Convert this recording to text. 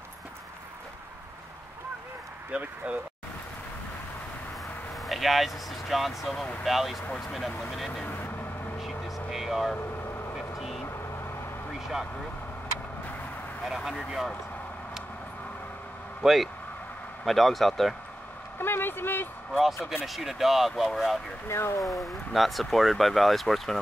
You have a Hey guys, this is John Silva with Valley Sportsman Unlimited, and we're going to shoot this AR-15 three-shot group at 100 yards. Wait, my dog's out there. Come here, Moosey Moose. We're also going to shoot a dog while we're out here. No. Not supported by Valley Sportsman.